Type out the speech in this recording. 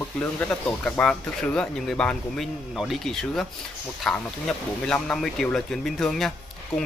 Mức lương rất là tốt các bạn. Thực sự những người bạn của mình nó đi kỹ sư một tháng nó thu nhập 45-50 triệu là chuyện bình thường nha. Cùng.